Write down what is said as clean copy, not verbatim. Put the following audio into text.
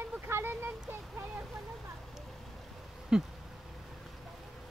Bu karının telefona bak.